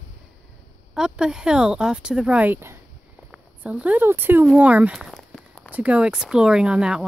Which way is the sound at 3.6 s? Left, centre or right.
Right.